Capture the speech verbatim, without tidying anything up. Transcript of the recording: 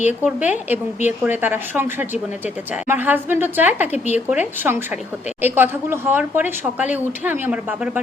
বিয়ে করবে এবং বিয়ে করে তারা সংসার জীবনে যেতে চায়। আমার হাজবেন্ডও চায় তাকে বিয়ে করে সংসারী হতে। এই কথাগুলো হওয়ার পরে সকালে উঠে আমি আমার বাবার বাড়ি।